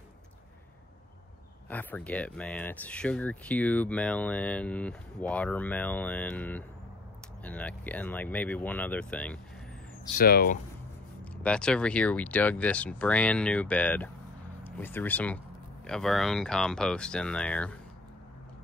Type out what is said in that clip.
I forget, man. It's sugar cube melon, watermelon, and like maybe one other thing. So that's over here. We dug this brand new bed. We threw some of our own compost in there.